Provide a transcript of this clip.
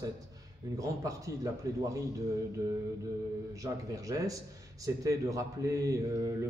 Une grande partie de la plaidoirie de Jacques Vergès, c'était de rappeler le